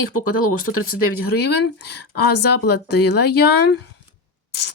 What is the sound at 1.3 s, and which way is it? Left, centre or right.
Speech, left.